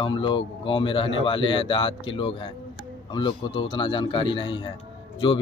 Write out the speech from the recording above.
हम लोग गांव में रहने वाले हैं, देहात के लोग हैं, हम लोग को तो उतना जानकारी नहीं है। जो।